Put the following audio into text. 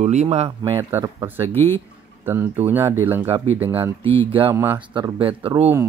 Meter persegi, tentunya dilengkapi dengan 3 master bedroom.